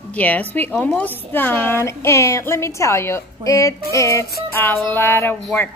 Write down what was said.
Yes, we almost done. And let me tell you, it is a lot of work.